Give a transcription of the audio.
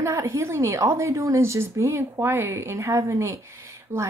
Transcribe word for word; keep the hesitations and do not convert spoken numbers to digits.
Not healing it. All they're doing is just being quiet and having it like.